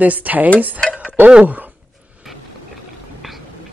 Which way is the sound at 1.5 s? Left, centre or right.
Right.